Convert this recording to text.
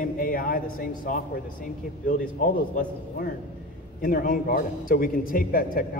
AI, the same software, the same capabilities, all those lessons learned in their own garden. So we can take that technology.